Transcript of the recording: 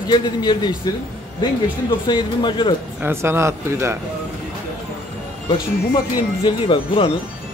Gel dedim, yer değiştirelim. Ben geçtim, 97 bin majör attı. Yani sana attı bir daha. Bak şimdi bu makinenin bir güzelliği var buranın.